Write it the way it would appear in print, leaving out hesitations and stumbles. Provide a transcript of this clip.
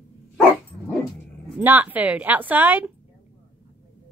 Not food. Outside?